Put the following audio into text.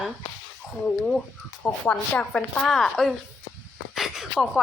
โห ของขวัญจากแฟนต้า เอ้ย ของขวัญ